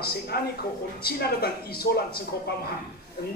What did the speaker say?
Seng·aniko on·china gitan Isol an·chingko okamaha.